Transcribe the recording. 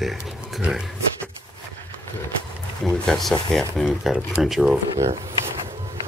Good. Good. And we've got stuff happening. We've got a printer over there.